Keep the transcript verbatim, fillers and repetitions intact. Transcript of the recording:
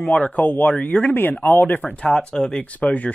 Water, cold water. You're gonna be in all different types of exposure.